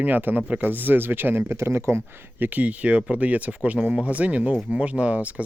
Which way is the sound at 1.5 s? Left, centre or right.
Right.